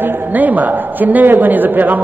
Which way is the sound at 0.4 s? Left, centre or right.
Right.